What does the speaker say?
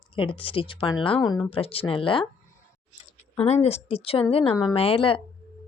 எடுத்து ஸ்டிச் பண்ணலாம், ஒன்றும் பிரச்சனை இல்லை. ஆனால் இந்த ஸ்டிச் வந்து நம்ம மேலே.